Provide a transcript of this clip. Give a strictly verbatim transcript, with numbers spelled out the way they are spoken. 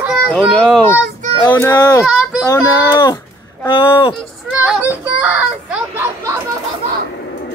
Oh no! Oh no! Oh no! Oh! He's trapping us! Go, go, go, go, go, go!